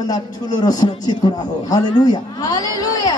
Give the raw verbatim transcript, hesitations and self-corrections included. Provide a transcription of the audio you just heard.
ठुलो र सुरक्षित कुरा हो। हालेलुया। Hallelujah.